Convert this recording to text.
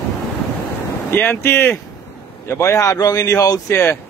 TNT, your boy Hard Wrong in the house here.